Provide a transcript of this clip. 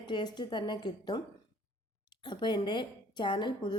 Taste തന്നെ കിട്ടും. അപ്പോൾ എന്റെ ചാനൽ പുതു.